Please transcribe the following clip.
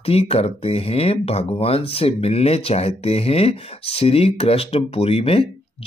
करते हैं, भगवान से मिलने चाहते हैं, श्री कृष्णपुरी में।